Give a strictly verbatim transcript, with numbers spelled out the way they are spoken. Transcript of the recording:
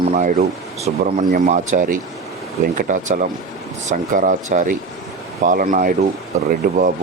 Naidu, Subrahmanyam Achari, Venkatachalam, Shankarachari, Palanaidu, Reddibabu.